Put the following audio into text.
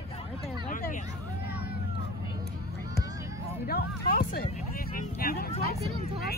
Right there, right there. You don't toss it. You don't toss it. I didn't toss.